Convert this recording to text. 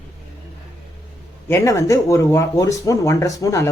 எண்ணெய் வந்து ஒரு ஸ்பூன் 1.5 ஸ்பூன் அளவு.